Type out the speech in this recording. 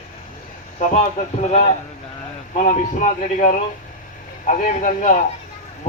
సభాధ్యక్షులుగా మన విశ్వనాథ్ రెడ్డి గారు, అదేవిధంగా.